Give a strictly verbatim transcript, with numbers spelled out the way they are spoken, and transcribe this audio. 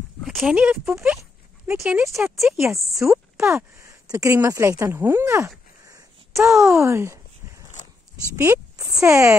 Eine kleine Puppi, eine kleine Schatzi. Ja, super. Da kriegen wir vielleicht einen Hunger. Toll. Spitze.